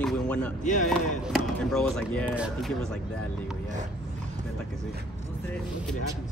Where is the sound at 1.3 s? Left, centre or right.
Centre.